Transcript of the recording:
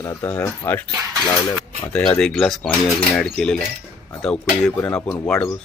आता ह्या फास्ट लावलं. आता ह्यात एक ग्लास पाणी अजून ॲड केलेलं आहे. आता उकळी येईपर्यंत आपण वाट.